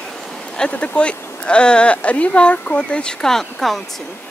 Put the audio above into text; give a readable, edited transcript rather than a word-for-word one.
Это такой River Cottage County.